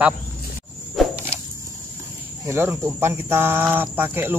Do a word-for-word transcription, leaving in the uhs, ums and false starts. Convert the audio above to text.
Ini lur, untuk umpan kita pakai.